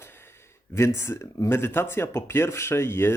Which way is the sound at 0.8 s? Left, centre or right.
Left.